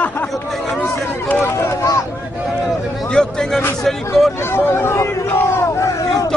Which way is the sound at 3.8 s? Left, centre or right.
Centre.